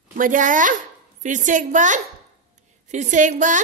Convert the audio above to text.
मजा आया? फिर से एक बार, फिर से एक बार।